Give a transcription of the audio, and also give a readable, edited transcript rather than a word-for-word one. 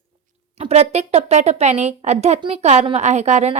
प्रत्येक टप्प्याटप्प्याने आध्यात्मिक कारण आहे. कारण.